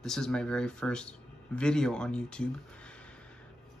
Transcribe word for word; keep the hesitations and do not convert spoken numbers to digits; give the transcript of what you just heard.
This is my very first video on YouTube.